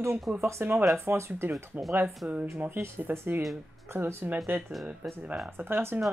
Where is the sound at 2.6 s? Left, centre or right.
Right.